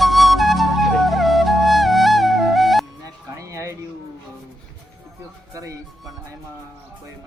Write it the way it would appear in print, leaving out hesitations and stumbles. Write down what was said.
મેં ઘણી આઈડીઓ ઉપયોગ કરી, પણ એમાં કોઈ.